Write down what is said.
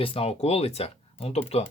Десь на околицях. Ну, тобто,